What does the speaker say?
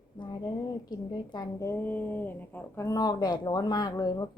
มาเด้อกินด้วยกันเด้อนะคะ ข้างนอกแดดร้อนมากเลยเมื่อ